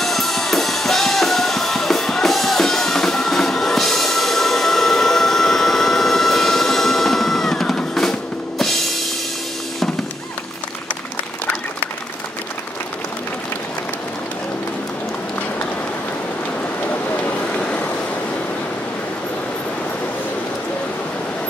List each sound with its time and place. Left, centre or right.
0.0 s music: centre
16.9 s vehicle: left